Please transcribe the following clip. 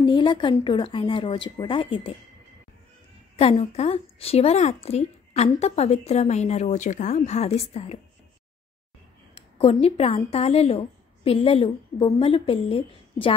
నీలకంఠుడు అయిన రోజు కూడా ఇదే. కనుక శివరాత్రి అంత పవిత్రమైన రోజుగా భావిస్తారు. కొన్ని ప్రాంతాలలో పిల్లలు బొమ్మలు పెళ్లి.